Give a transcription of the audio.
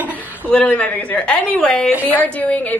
Literally my biggest fear. Anyway, we are doing a